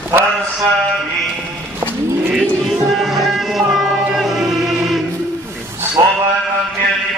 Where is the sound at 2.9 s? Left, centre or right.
Centre.